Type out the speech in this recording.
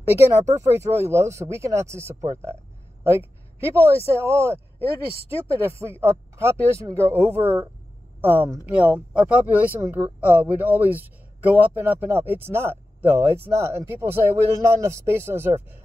Again, our birth rate's really low, so we can actually support that. Like, people always say, oh, it would be stupid if our population would go over, our population would always go up and up and up. It's not, though. It's not. And people say, well, there's not enough space on this earth.